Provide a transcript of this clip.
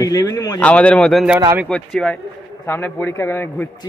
আমাদের মতন, যেমন আমি করছি ভাই, সামনে পরীক্ষা করে আমি ঘুরছি।